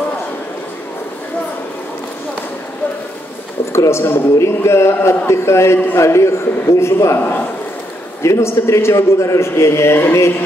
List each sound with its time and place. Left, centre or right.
3.7 s speech: left
4.4 s a man's voice: left
7.2 s speech: left
8.2 s a man's voice: left